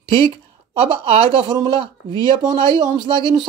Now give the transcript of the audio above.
ठीक, अब आर का formula V upon I Ohm's law के अनुसार।